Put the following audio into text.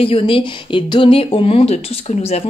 Rayonner et donner au monde tout ce que nous avons.